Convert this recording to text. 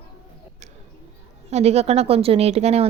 అది కాకుండా కొంచెం నీట్గానే.